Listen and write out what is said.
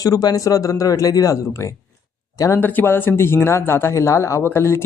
रुपये आणि सर्वात दर भेटले 1,500 रुपये. त्यानंतरची बाजार समिती हिंगणा, जात आहे लाल, आवक आलेली.